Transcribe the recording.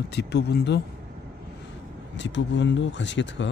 뒷부분도 가스케트가.